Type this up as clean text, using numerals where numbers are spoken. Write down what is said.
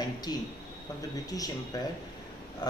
19 from the British Empire.